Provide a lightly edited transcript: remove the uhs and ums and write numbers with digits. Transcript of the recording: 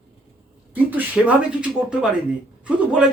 কিন্তু সেভাবে কিছু করতে পারেনি। শুধু বলে।